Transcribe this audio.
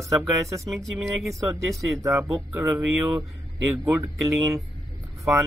What's up guys, it's me Jimmy Negi. So this is the book review, the Good Clean Fun.